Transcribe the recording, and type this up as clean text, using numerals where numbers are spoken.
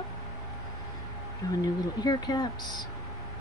Put on your little ear caps.